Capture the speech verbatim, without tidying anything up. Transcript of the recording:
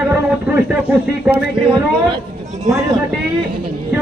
करून उत्कृष्ट कुस्ती कॉमेंट्री म्हणून माझ्यासाठी.